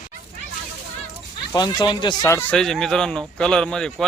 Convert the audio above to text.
55 ते 60 साईज आहे मित्रांनो. कलरमध्ये.